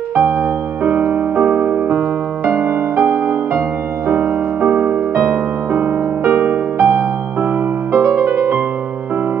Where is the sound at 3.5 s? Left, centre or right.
Right.